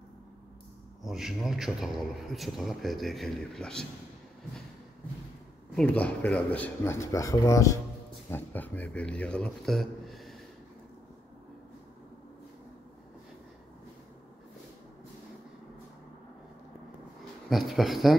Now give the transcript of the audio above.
Orijinal iki otaq olub. 3 otağa PDQ eləyiblər. Burada belə bir mətbəxi var. Mətbəx mebeli yığılıbdır. Mətbəxdən.